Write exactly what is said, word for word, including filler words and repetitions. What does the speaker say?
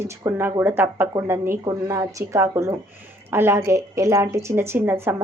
కూడా తప్పకుండా నీకున్న చికాకులు, అలాగే ఎలాంటి చిన్న చిన్న సమస్యలు.